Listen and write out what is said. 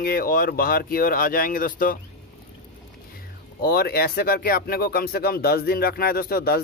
और बाहर की ओर आ जाएंगे दोस्तों। और ऐसे करके अपने को कम से कम 10 दिन रखना है दोस्तों। 10